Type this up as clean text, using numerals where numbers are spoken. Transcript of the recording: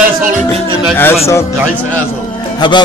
Asshole in that Asshole? Yeah, I say asshole. How about